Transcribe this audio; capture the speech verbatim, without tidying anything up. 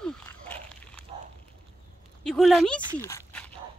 Y con la Missy.